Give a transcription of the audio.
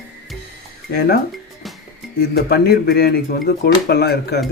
ஏன்னா இந்த பன்னீர் பிரியாணிக்கு வந்து கொழுப்பெல்லாம் இருக்காது.